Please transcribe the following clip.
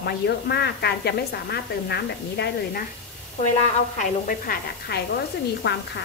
มาเยอะมากการจะไม่สามารถเติมน้ำแบบนี้ได้เลยนะพอเวลาเอาไข่ลงไปผัดอะไข่ก็จะมีความขาว